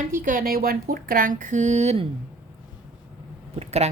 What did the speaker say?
ที่เกิดในวันพุธกลางคืน พุธกลาง